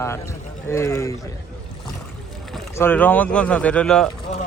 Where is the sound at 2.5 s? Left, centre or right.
Centre.